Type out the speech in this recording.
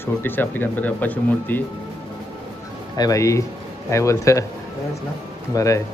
छोटीशी आपली गणपती बाप्पाची मूर्ती. काय भाई, काय बोलतं? बरं आहे.